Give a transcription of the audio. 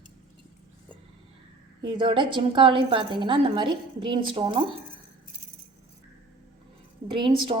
இதோட ஜிம்காலையும் பார்த்தீங்கன்னா இந்த மாதிரி க்ரீன் ஸ்டோனும்.